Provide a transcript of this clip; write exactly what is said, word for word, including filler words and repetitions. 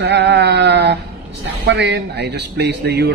Uh, stock pa rin. I just placed the Euro.